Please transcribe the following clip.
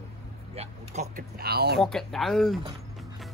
Yeah, we'll cock it down. Cock it down.